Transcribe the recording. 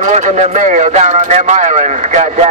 Working the mail down on them islands. Got that.